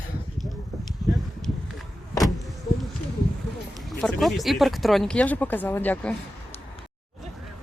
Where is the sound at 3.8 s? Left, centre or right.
Centre.